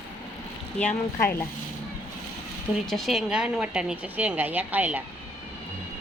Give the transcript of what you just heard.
या मग खायला. तुरीच्या शेंगा आणि वाटाण्याच्या शेंगा या खायला.